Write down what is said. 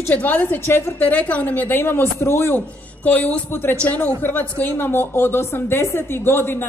2024. Rekao nam je da imamo struju koju, usput rečeno, u Hrvatskoj imamo od 80. godina.